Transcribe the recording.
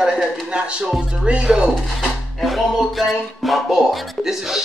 Gotta have your nachos Doritos. And one more thing, my boy. This is.